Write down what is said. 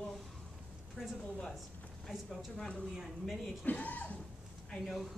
Principal was. I spoke to Rhondalee on many occasions. I know